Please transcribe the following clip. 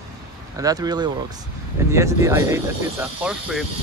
And that really works. And yesterday I ate a pizza for free.